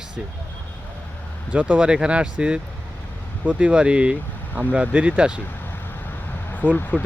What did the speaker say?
আসছি, যতবার এখানে আসছি প্রতিবারই আমরা দেরিতে আসি। ফুল ফুটে।